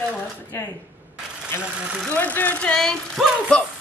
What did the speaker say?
Hoppakee. En dan gaat hij door het deurtje heen. Poef!